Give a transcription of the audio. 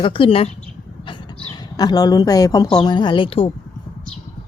ก็ขึ้นนะ อ่ะรอลุ้นไปพร้อมๆกันค่ะเลขทูบ